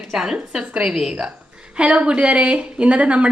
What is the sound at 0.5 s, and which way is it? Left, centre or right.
Speech, right.